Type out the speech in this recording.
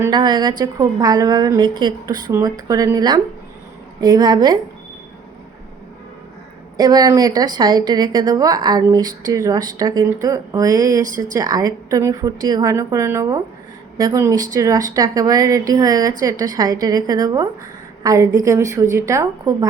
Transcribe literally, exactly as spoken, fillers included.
ঠান্ডা হয়ে গেছে, খুব ভালোভাবে মেখে একটু স্মুথ করে নিলাম এইভাবে। এবার আমি এটা সাইডে রেখে দেবো। আর মিষ্টির রসটা কিন্তু হয়েই এসেছে, আরেকটু আমি ফুটিয়ে ঘন করে নেবো। দেখুন মিষ্টির রসটা একেবারে রেডি হয়ে গেছে, এটা সাইডে রেখে দেবো। আর এদিকে আমি সুজিটাও খুব।